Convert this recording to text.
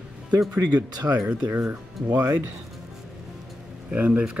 They're a pretty good tire. They're wide and they've